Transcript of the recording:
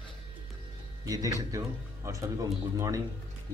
ये देख सकते हो। और सभी को गुड मॉर्निंग।